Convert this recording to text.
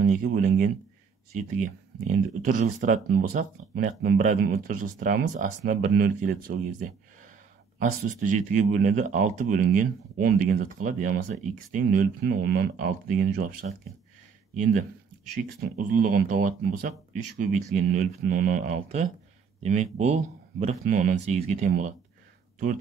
2 bólingen 7-ge. Endi útir jılıstıratuǵın bolsaq, mına jaqtan bir adım útir jılıstырамыз, astına 1 nol keledi sol gezde. Astı ústi 7-ge bólinedi, 6 bólingen 10 degen zat qaladı, yamasa x teń 0,6 degen juwap shıǵadı eken. Endi 3x-tiń uzınlıǵın tawatın bolsaq, 3 kóbeytilgen 0,6, demek, bul 1,8-ge teń boladı. 4.